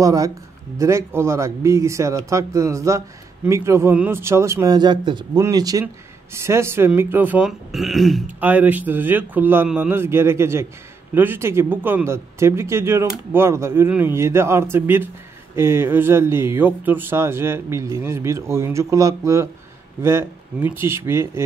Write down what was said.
Direkt olarak bilgisayara taktığınızda mikrofonunuz çalışmayacaktır. Bunun için ses ve mikrofon ayrıştırıcı kullanmanız gerekecek. Logitech'i bu konuda tebrik ediyorum. Bu arada ürünün 7+1 özelliği yoktur. Sadece bildiğiniz bir oyuncu kulaklığı ve müthiş bir